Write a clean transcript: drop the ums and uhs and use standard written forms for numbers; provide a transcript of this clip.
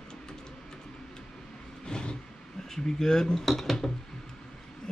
That should be good.